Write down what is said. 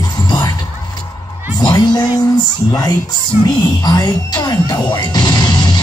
But violence likes me. I can't avoid.